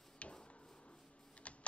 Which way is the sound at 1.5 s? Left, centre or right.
Left.